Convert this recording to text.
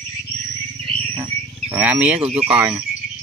Đó. Còn lá mía cô chú coi nè.